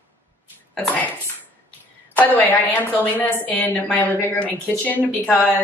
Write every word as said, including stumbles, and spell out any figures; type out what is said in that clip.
That's nice. By the way, I am filming this in my living room and kitchen because